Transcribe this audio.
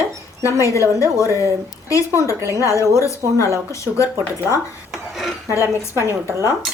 நம்ம இதில் வந்து ஒரு டீஸ்பூன் இருக்கு இல்லைங்களா, அதில் ஒரு ஸ்பூன் அளவுக்கு சுகர் போட்டுக்கலாம். நல்லா மிக்ஸ் பண்ணி விட்டுறலாம்.